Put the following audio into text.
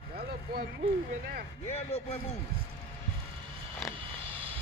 That little boy moving now. Yeah, little boy moving.